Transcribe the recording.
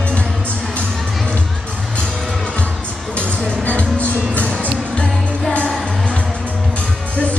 ไม่ทัน เธอนั้นฉันคงทำไม่ได้